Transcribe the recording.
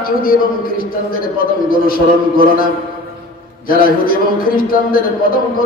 ইহুদি এবং খ্রিস্টানদের পদাঙ্ক অনুসরণ করো না। যারা ইহুদি এবং খ্রিস্টানদের পদাঙ্ক।